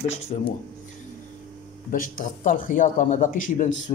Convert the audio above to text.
باش تفهموها، باش تغطى الخياطة ما باقيش يبان.